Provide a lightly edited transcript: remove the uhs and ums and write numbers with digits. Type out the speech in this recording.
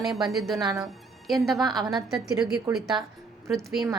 ಬಂದಿದ್ದು ನಾನು ಎಂದವ ಅವನತ್ತ ತಿರುಗಿ ಕುಳಿತ. ಪೃಥ್ವಿ.